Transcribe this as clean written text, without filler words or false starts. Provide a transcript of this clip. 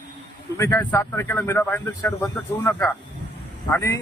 तुम्ही काय 7 तारखेला मीरा भाईंदर शहर बंद ठेवू नका आणि.